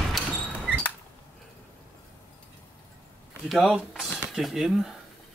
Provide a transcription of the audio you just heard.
Kick out, kick in.